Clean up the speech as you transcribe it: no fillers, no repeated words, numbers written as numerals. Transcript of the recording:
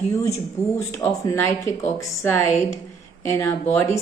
Huge boost of nitric oxide in our body.